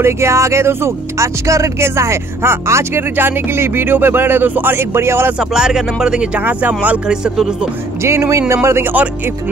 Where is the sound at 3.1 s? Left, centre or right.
Right.